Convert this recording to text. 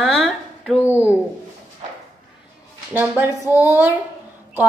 True. Number 4.